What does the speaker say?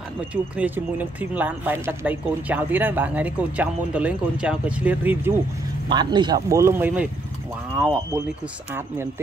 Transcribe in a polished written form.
បាទមកជួបគ្នាជាមួយនឹងធីមឡានបែនដឹកដីកូនចៅទៀតហើយបាទថ្ងៃនេះកូនចៅមុនទៅលេងកូនចៅក៏ឆ្លៀត review បាទនេះអាបុលមីមីវ៉ាវអាបុលនេះគឺស្អាតមែន។